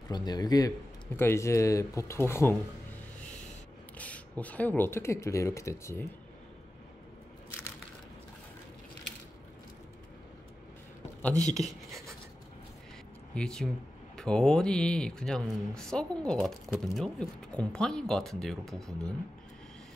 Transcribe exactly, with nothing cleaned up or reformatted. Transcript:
그렇네요. 이게 그러니까 이제 보통 뭐 사육을 어떻게 했길래 이렇게 됐지? 아니 이게 이게 지금 변이 그냥 썩은 것 같거든요? 이거 곰팡이인 것 같은데, 이런 부분은.